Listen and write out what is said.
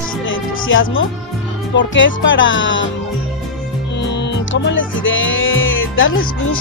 Entusiasmo, porque es para, ¿cómo les diré? Darles gusto.